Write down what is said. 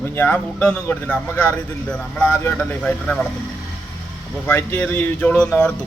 അപ്പം ഞാൻ ഫുഡൊന്നും കൊടുത്തില്ല, നമുക്ക് അറിയത്തില്ല, നമ്മളാദ്യമായിട്ടല്ലേ ഈ ഫൈറ്ററിനെ വളർത്തുന്നത്. അപ്പോൾ ഫൈറ്റ് ചെയ്ത് ജീവിച്ചോളൂ എന്ന് ഓർത്തു.